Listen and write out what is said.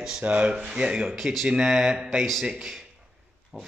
So yeah, you got a kitchen there, basic.